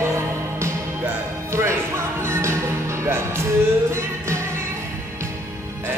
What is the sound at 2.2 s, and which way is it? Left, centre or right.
Music, right.